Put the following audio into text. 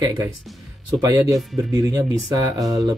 guys, supaya dia berdirinya bisa